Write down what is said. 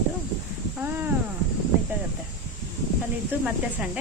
ಹಾಂ, ಬೇಕಾಗತ್ತೆ. ಅಲ್ಲಿದ್ದು ಮತ್ತೆ ಸಂಡೇ.